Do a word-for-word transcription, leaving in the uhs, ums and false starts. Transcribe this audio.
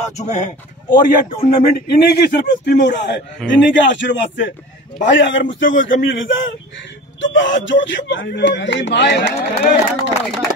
आ चुके हैं और यह टूर्नामेंट इन्हीं की सरपरस्ती में हो रहा है, इन्हीं के आशीर्वाद से। भाई अगर मुझसे कोई कमी रह जाए तो मैं हाथ जोड़ के।